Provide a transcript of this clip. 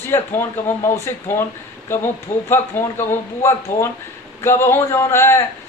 के फोन, कबहूँ मौसी के फोन, कबहूँ फूफा के फोन, कबहूँ बुआ के फोन, कबहूँ जौन है।